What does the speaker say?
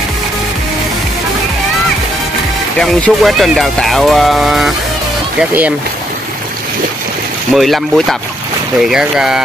Trong suốt quá trình đào tạo các em 15 buổi tập thì các